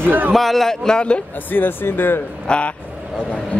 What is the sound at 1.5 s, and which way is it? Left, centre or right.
Speech, left.